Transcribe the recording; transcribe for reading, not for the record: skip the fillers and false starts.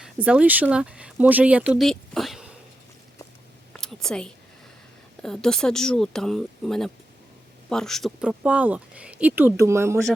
Залишила, може, я туди, ой, цей досаджу, там у мене пару штук пропало. І тут, думаю, може.